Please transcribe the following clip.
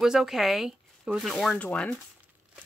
Was okay. It was an orange one.